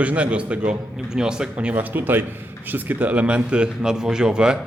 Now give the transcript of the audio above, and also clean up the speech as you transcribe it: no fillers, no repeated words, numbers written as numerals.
Groźnego z tego wniosek, ponieważ tutaj wszystkie te elementy nadwoziowe.